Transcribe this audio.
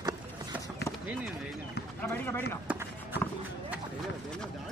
బయటికి.